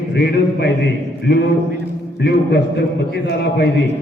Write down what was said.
रेडच पाहिजे, blue blue custom मध्ये झाला पाहिजे.